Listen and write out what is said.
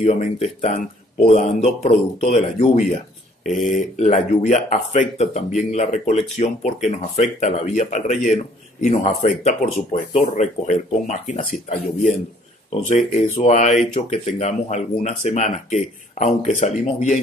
Están podando producto de la lluvia. La lluvia afecta también la recolección porque nos afecta la vía para el relleno y nos afecta, por supuesto, recoger con máquinas si está lloviendo. Entonces, eso ha hecho que tengamos algunas semanas que, aunque salimos bien